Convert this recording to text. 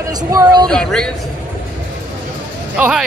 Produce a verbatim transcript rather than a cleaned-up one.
This world. John Riggins. Oh, hi.